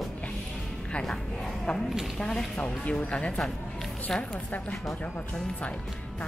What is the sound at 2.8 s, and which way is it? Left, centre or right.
Speech, left.